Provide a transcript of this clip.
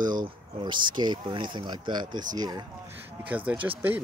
or scape or anything like that this year because they're just babies.